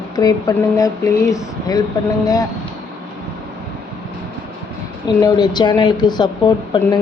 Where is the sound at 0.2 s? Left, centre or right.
Centre.